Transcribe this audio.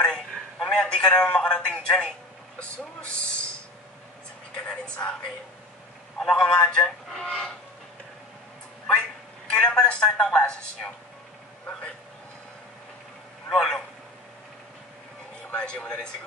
Pre, mamaya di ka naman makarating dyan eh. Sus! Sabi ka na rin sa akin. Wala ka nga dyan. Wait, kailan pala start ng classes nyo? Bakit? Lolo. Ini-imagine mo na rin siguro.